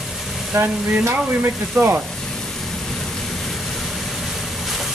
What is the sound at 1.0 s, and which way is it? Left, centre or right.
Speech, right.